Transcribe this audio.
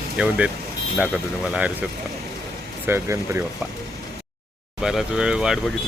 येऊन देत, दाखवतो तुम्हाला हर्षद गणपती बाप्पा. बराच वेळ वाट बघितली.